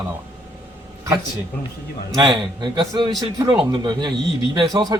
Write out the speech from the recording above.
나와. 같이. 그럼 쓰지 말고. 네, 그러니까 쓰실 필요는 없는 거예요. 그냥 이 lib에서.